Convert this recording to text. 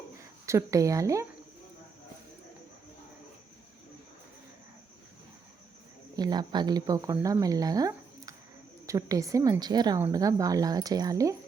చుట్టేయాలి. ఇలా పగిలిపోకుండా మెల్లగా చుట్టేసి మంచిగా రౌండ్గా బాల్ లాగా చేయాలి.